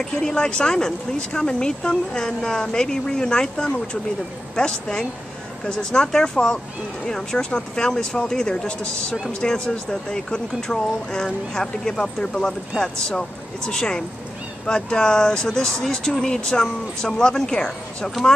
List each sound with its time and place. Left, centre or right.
0.0 s speech: centre